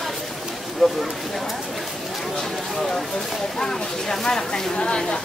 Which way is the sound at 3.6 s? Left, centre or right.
Centre.